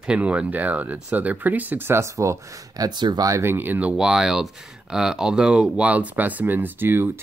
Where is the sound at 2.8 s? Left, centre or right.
Right.